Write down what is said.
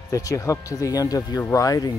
that you hook to the end of your riding